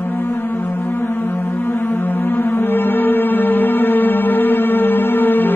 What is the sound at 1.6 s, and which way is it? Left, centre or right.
Music, left.